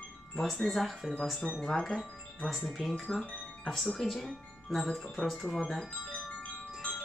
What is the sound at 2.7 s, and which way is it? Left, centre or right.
Speech, centre.